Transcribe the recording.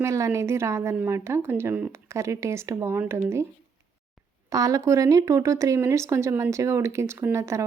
Smell అనేది రాదనమాట. కొంచెం కర్రీ టేస్ట్ బాగుంటుంది. పాలకూరని 2 to 3 minutes కొంచెం మంచిగా ఉడికించుకున్న తర్వాత.